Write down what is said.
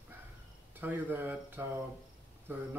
Tell you that the